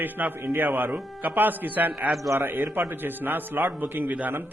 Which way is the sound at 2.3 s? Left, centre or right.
Right.